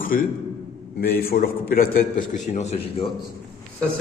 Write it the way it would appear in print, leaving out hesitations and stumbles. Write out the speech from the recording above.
Cru, mais il faut leur couper la tête parce que sinon ça gigote. Ça, c'est